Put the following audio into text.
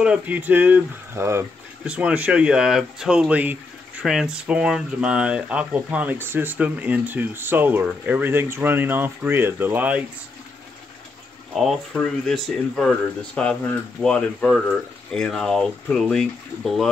What up, YouTube? Just want to show you I've totally transformed my aquaponic system into solar. Everything's running off grid. The lights all through this inverter, this 500 watt inverter, and I'll put a link below.